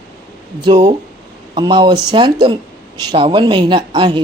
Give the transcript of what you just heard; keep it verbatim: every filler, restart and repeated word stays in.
जो अमावस्यांत श्रावण महिना आहे.